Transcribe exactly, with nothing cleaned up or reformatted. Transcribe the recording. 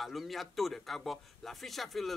Alo míato ɖeka gbɔ le afi sia afi le.